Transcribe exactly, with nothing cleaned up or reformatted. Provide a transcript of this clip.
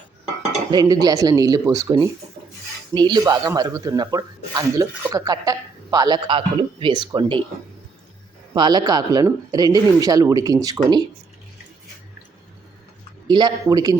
రెండు గ్లాసుల నీళ్లు పోసుకొని నీళ్లు బాగా మరుగుతున్నప్పుడు అందులో ఒక కట్ట పాలక్ ఆకులు వేసుకోండి. పాలక్ ఆకులను రెండు నిమిషాలు ఉడికించుకొని ఇలా ఉడికించ.